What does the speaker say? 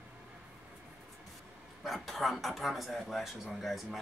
I promise I have lashes on, guys. You might